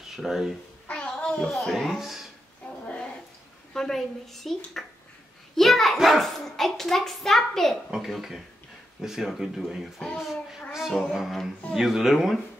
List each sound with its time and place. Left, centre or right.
0.0 s speech: centre
0.8 s child singing: centre
1.5 s a child's voice: centre
2.6 s a sound: left
3.7 s a child's voice: centre
5.6 s a child's voice: centre